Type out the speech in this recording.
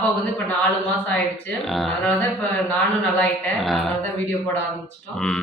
பாப்பாவுக்கு வந்து இப்போ 4 மாசம் ஆயிடுச்சு. அதனாலதான் இப்போ நானும் நல்லா ஆயிட்டேன். அதனாலதான் வீடியோ போட ஆரம்பிச்சிட்டோம்.